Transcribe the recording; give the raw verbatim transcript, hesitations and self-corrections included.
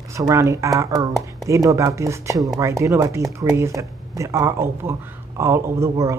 Surrounding our earth. They know about this too, right? They know about these grids that, that are over all over the world.